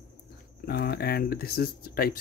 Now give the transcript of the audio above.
And this is type